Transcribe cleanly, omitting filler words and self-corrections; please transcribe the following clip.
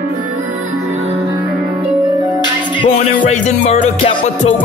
Born and raised in murder capital.